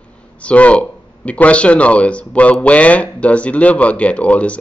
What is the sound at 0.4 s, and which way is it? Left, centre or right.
Speech, centre.